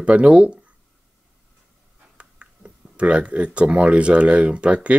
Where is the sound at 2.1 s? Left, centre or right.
Centre.